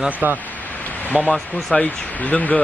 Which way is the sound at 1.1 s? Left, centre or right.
Left.